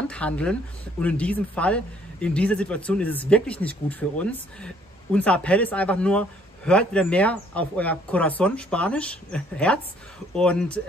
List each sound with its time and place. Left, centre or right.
0.1 s speech: centre